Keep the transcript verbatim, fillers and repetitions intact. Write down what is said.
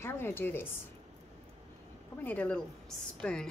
How are we going to do this? Probably need a little spoon.